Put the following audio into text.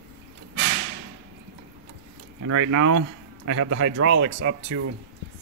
And right now I have the hydraulics up to